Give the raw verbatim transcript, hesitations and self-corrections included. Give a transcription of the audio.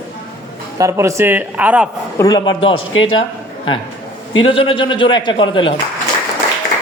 তারপরে সে Araf, rule number দশ, কে এটা? হ্যাঁ, তিনজনের জন্য জোরে একটা করতালি হবে।